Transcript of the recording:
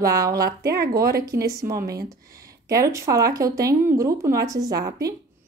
A aula até agora aqui nesse momento, quero te falar que eu tenho um grupo no WhatsApp.